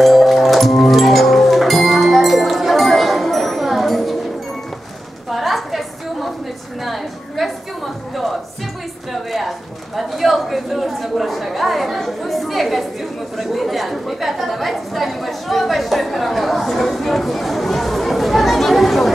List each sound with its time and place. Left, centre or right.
0.0 s music: centre
5.3 s a sound: centre
13.4 s chatter: centre